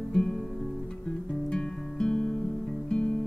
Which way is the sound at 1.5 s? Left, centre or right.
Centre.